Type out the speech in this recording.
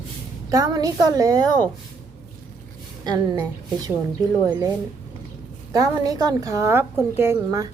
ก้าวมานี่ก่อนเร็ว อันไหนไปชวนพี่รวยเล่น ก้าวมานี่ก่อนครับ คนเก่งมา